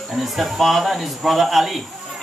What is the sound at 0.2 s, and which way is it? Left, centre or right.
Speech, centre.